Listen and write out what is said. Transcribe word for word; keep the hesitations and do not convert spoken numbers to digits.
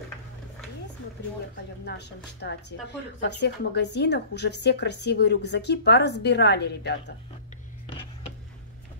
Здесь мы приехали в нашем штате. Во всех магазинах уже все красивые рюкзаки поразбирали, ребята.